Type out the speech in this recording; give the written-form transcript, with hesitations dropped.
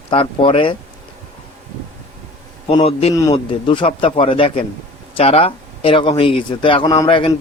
তারপরে 15 দিন মধ্যে 2 সপ্তাহ পরে দেখেন চারা এরকম হয়ে গেছে। তো এখন আমরা এখন।